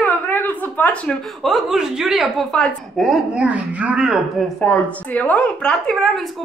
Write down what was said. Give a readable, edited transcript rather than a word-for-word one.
Pre nego što počnem, ova gužđurija po faci. Ova gužđurija po faci. Jel on prati vremensku